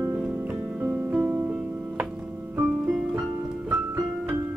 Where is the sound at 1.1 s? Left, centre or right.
Right.